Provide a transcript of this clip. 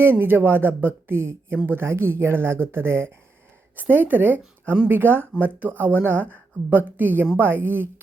ನಿಜವಾದ ಭಕ್ತಿ ಎಂಬುದಾಗಿ ಹೇಳಲಾಗುತ್ತದೆ. ಸ್ನೇಹಿತರೆ, ಅಂಬಿಗ ಮತ್ತು ಅವನ ಭಕ್ತಿ ಎಂಬ ಈ.